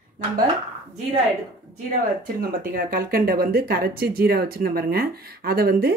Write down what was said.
நம்ம ஜீரா வச்சுருந்தோம் பார்த்தீங்களா, கல்கண்டை வந்து கரைச்சி ஜீரா வச்சுருந்தோம் பாருங்க, அதை வந்து.